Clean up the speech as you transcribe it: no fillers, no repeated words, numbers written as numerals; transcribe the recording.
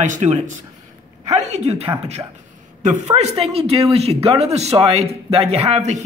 My students, how do you do temperature? The first thing you do is you go to the side that you have the